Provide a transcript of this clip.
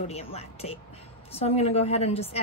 Sodium lactate. So I'm gonna go ahead and just add